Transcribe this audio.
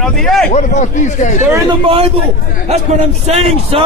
What about these guys? They're in the Bible. That's what I'm saying, sir.